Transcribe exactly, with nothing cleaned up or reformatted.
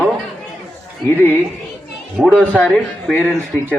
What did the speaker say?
ఇది మూడోసారి parents teacher.